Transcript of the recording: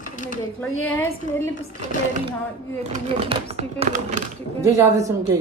तुमने देख लो, ये है इसमें लिपस्टिक मेरी। हाँ ये भी लिपस्टिक है, ये भी लिपस्टिक है। ये ज्यादा चमकेगी।